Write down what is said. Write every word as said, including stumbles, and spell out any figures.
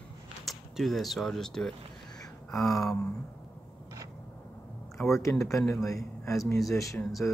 Do this, so I'll just do it. Um, I work independently as musicians. So.